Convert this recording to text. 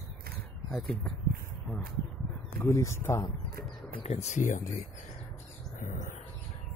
I think Gulistan. You can see on the.